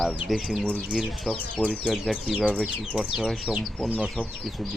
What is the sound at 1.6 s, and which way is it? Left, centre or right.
Speech, right.